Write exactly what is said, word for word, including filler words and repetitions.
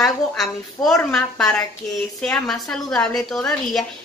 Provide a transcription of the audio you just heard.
Hago a mi forma para que sea más saludable todavía.